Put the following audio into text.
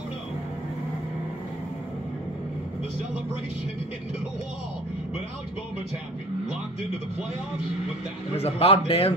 The celebration into the wall, but Alex Bowman's happy. Locked into the playoffs with that. It is about damn